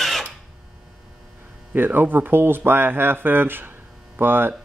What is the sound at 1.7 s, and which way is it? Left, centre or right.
Speech, right.